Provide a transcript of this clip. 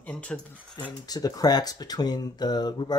into the cracks between the rhubarb.